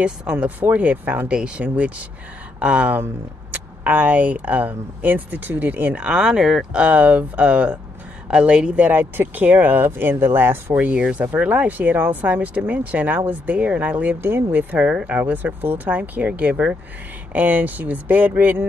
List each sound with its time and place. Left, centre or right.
0.0 s speech: centre
5.9 s speech: centre; by 10.9 s right
11.0 s speech: centre